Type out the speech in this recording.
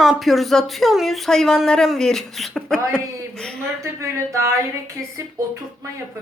Yapıyoruz? Atıyor muyuz? Hayvanlara mı veriyoruz? Ay, bunları da böyle daire kesip oturtma yapabiliriz.